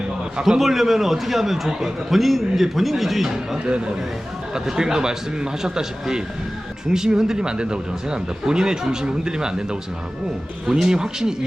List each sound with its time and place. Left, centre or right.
0.6 s a man's voice: centre
3.7 s a man's voice: right
10.7 s speech: centre